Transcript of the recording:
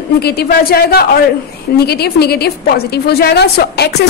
Negative आ जाएगा और negative negative positive हो जाएगा। सो x।